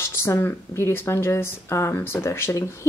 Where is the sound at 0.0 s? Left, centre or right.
Left.